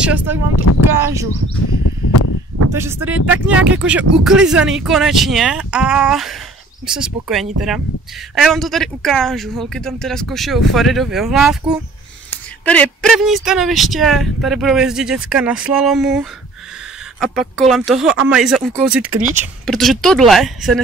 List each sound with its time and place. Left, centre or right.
0.0 s speech: centre
1.7 s a sound: left
2.7 s speech: centre